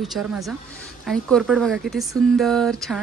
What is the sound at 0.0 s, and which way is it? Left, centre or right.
A woman's voice, centre.